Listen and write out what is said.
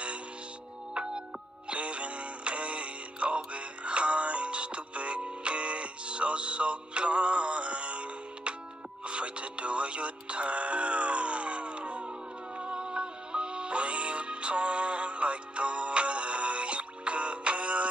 Leaving it all behind. Stupid kids, so, so blind. Afraid to do a U-turn. When you don't like the weather, you could really.